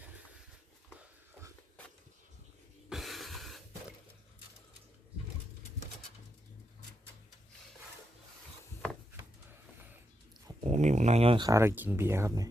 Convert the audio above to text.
โอ้ มีหม่องนั่งย้อนขาแล้วกินเบียร์ครับนี่